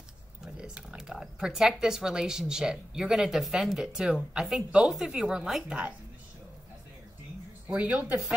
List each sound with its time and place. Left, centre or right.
0.5 s speech: centre
7.6 s speech: centre